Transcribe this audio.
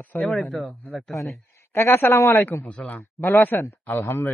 এমনই তো লাগতেছে। কাকা আসসালামু আলাইকুম, ভালো আছেন? আলহামদুলিল্লাহ।